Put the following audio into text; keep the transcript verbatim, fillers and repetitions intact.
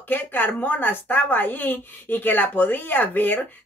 Que Carmona estaba ahí y que la podía ver.